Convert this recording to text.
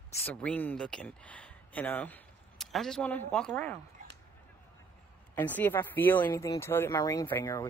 serene looking. You know, I just want to walk around and see if I feel anything tug at my ring finger.